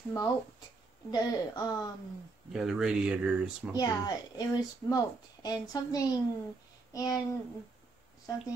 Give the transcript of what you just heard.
Smoked. Yeah, the radiator is smoking. Yeah, it was smoked, and something.